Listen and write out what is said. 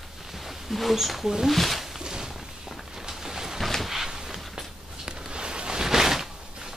Duas cores.